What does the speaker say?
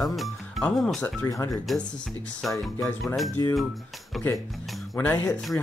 I'm almost at 300. This is exciting, guys. When I hit 300.